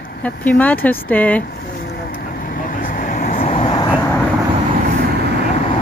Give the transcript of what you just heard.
Happy Mother's Day.